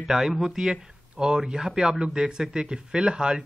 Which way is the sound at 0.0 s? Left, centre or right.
Centre.